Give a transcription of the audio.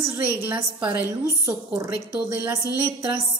Reglas para el uso correcto de las letras.